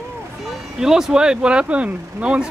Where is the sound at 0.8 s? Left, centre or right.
Centre.